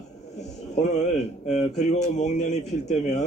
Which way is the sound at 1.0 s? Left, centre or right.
Left.